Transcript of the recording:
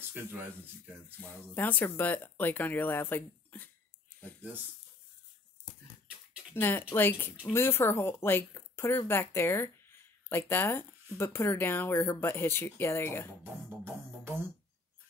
Squints her eyes and she kind of smiles. Bounce her butt like on your lap, like this. No, like move her whole, like put her back there, like that, but put her down where her butt hits you. Yeah, there you go. Boom, boom, boom, boom, boom, boom.